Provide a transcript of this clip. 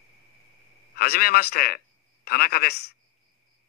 はじめまして、田中です。